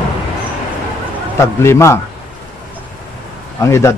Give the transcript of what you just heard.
Taglima ang edad.